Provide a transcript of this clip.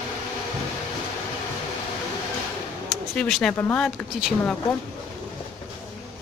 Сливочная помадка, птичье молоко.